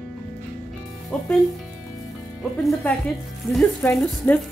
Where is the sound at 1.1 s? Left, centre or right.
Centre.